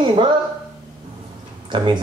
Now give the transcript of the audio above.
Bro? That means.